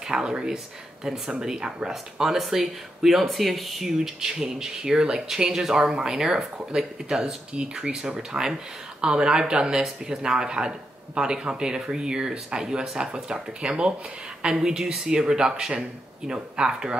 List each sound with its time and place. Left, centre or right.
0.0 s speech: centre